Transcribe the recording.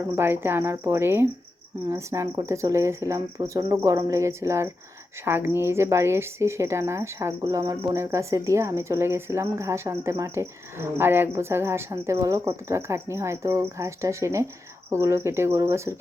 বাড়িতে আনার পরে স্নান করতে চলে গেছিলাম, প্রচণ্ড গরম লেগেছিলো। আর শাক নিয়েই যে বাড়ি এসেছি সেটা না, শাকগুলো আমার বোনের কাছে দিয়ে আমি চলে গেছিলাম ঘাস আনতে মাঠে। আর এক বোঝা ঘাস আনতে বলো কতটা খাটনি হয়, তো ঘাসটা সেনে ওগুলো কেটে গরু বাছুর।